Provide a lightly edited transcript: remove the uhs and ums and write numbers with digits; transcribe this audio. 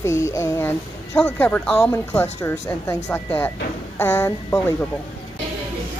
And chocolate-covered almond clusters and things like that. Unbelievable.